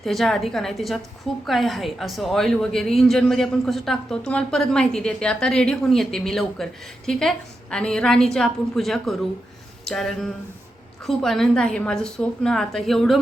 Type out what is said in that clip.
त्याच्या आधी का नाही त्याच्यात खूप काय आहे असं ऑइल वगैरे इंजनमध्ये आपण कसं टाकतो, तुम्हाला परत माहिती देते. आता रेडी होऊन येते मी लवकर, ठीक आहे. आणि राणीची आपण पूजा करू, कारण खूप आनंद आहे. माझं स्वप्न आता एवढं.